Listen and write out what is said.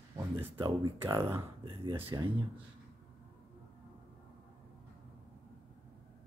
Donde está ubicada desde hace años.